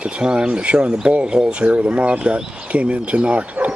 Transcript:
The time, showing the bullet holes here where the mob came in to knock.